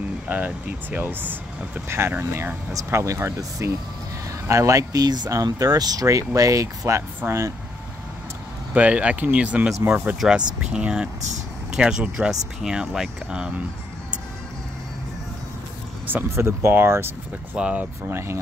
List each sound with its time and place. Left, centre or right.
0.3 s speech: right
2.7 s speech: right
7.2 s speech: right
8.7 s speech: centre
10.2 s speech: centre
16.3 s speech: right
17.6 s speech: centre
18.0 s speech: right